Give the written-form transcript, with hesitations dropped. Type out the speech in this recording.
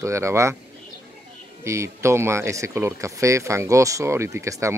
De Arabá y toma ese color café fangoso. Ahorita estamos.